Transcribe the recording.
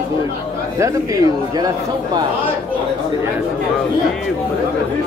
Zé do Bill, direção Bar. Direção ao vivo.